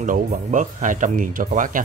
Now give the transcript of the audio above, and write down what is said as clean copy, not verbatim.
Đủ vẫn bớt 200.000 cho các bác nha.